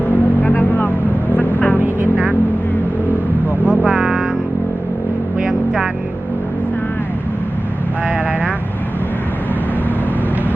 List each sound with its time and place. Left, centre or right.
0.1 s vehicle: left
2.1 s vehicle: right
3.6 s music: left
3.8 s music: centre
5.5 s music: centre